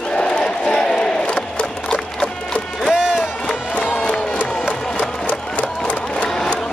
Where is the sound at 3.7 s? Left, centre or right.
Left.